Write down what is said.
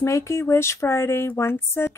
Make-A-Wish Friday once again.